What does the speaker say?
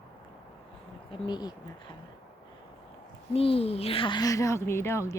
แล้วก็มีอีกนะคะ นี่ค่ะ ดอกนี้ดอก